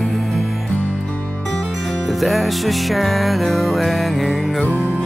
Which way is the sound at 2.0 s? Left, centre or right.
Centre.